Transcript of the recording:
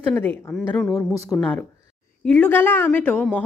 అందరూ నోరు మూసుకున్నారు. ఇల్లు గల ఆమెతో.